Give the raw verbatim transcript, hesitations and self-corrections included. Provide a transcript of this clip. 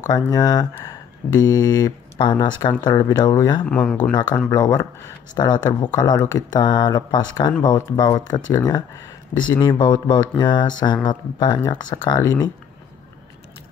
Bukanya dipanaskan terlebih dahulu ya menggunakan blower. Setelah terbuka lalu kita lepaskan baut-baut kecilnya. Di sini baut-bautnya sangat banyak sekali nih.